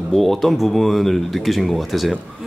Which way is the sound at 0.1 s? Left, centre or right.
Centre.